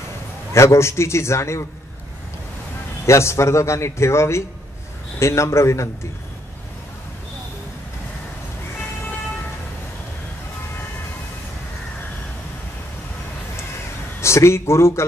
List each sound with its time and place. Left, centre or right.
0.5 s a man's voice: left
3.1 s a man's voice: left
14.2 s a man's voice: left